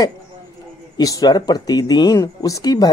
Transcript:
ईश्वर प्रतिदिन उसकी।